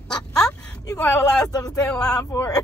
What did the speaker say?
You gonna have a lot of stuff to stand in line for.